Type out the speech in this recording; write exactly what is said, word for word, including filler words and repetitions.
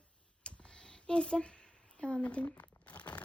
Neyse. Devam edelim.